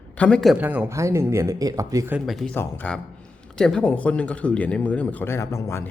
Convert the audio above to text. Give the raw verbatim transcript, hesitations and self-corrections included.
ทำให้เกิดพลังของไพ่หนึ่งเหรียญหรือ Eight of Pentacles ใบที่ สอง ครับ เจนภาพของคนหนึ่งก็ถือเหรียญในมือเหมือนเขาได้รับรางวัล